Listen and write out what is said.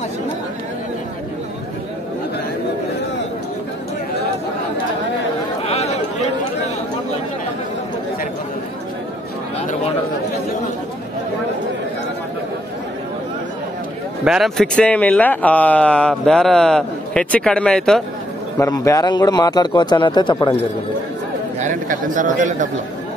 బేరం ఫిక్స్ ఏమిಲ್ಲ, బేర ಹೆಚ್ಚು కడిమే ಆಯ್ತು. మరి బేరం కూడా మాట్లాడుకోవచ్చు అని అయితే చెప్పడం జరిగింది. గ్యారెంటీ కట్టిన తర్వాత డబ్బులు.